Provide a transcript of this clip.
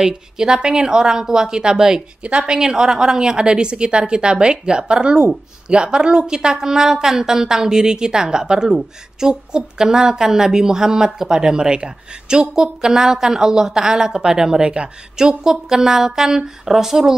Kita pengen orang tua kita baik, kita pengen orang-orang yang ada di sekitar kita baik, gak perlu kita kenalkan tentang diri kita, gak perlu. Cukup kenalkan Nabi Muhammad kepada mereka, cukup kenalkan Allah Ta'ala kepada mereka, cukup kenalkan Rasulullah.